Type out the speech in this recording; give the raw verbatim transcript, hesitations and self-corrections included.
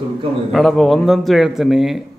ನೋಡಪ್ಪ, ಒಂದಂತೂ ಹೇಳ್ತೀನಿ.